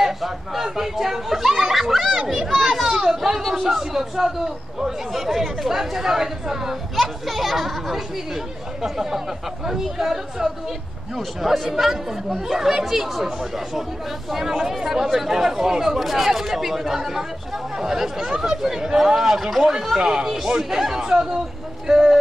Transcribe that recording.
Do zdjęcia, uśmiech. Wyżsi do przodu, niżsi do przodu. Babcia, dawaj do przodu. W tej chwili. Monika do przodu. Już. Musi pan uchwycić! Ja tu lepiej wyglądam, mam lepsze. A, że Wojtka! Niżsi też do przodu.